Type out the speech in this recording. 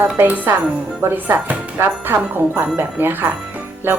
ไปสั่งบริษัทรับทำของขวัญแบบนี้ค่ะ แล้ว